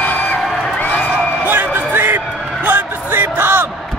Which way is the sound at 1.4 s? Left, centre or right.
Right.